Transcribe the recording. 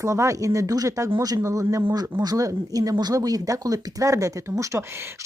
Слова і не дуже так може і неможливо їх деколи підтвердити, тому що.